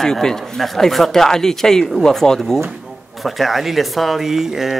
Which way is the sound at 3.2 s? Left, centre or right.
Centre.